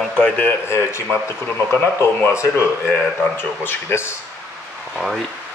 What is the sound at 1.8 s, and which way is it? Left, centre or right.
Speech, left.